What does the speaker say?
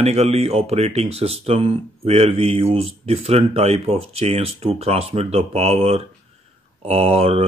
Mechanically operating system where we use different type of chains to transmit the power or